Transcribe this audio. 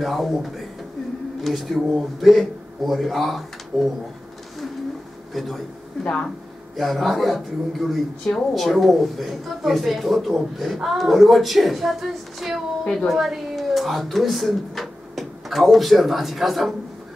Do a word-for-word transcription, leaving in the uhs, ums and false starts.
A O B este O B ori A O pe doi. Da. Iar area triunghiului C O B este tot O B ori O C. Și atunci C O ori... Atunci sunt, ca observații, că asta